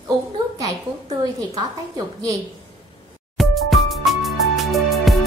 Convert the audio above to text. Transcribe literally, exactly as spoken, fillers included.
Uống nước ngải cứu tươi thì có tác dụng gì?